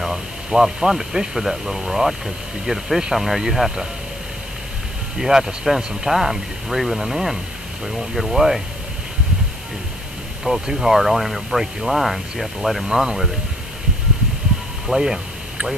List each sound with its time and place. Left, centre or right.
0.0 s speech: centre
5.1 s speech: centre
10.4 s speech: centre
14.9 s speech: centre